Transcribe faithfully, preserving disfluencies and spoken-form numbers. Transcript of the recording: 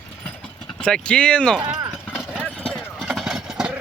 Це кіно.